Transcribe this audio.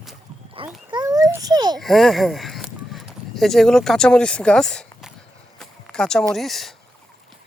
হ্যাঁ হ্যাঁ, এই যে এগুলো কাঁচামরিচ গাছ, কাঁচামরিচ।